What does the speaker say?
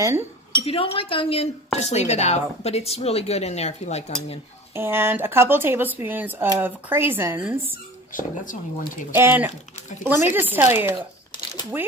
If you don't like onion, just leave it out. But it's really good in there if you like onion. And a couple tablespoons of craisins. Actually, that's only 1 tablespoon. And let me just tell you, we